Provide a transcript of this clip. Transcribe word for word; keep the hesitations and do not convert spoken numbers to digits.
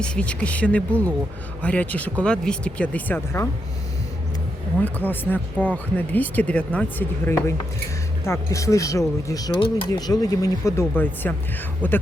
Свічки ще не було. Гарячий шоколад двісті п'ятдесят грам. Ой, класно, як пахне. двісті дев'ятнадцять гривень. Так, пішли жолуді, жолуді, жолуді мені подобаються. Отак.